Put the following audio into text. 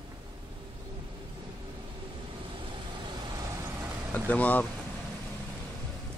الدمار.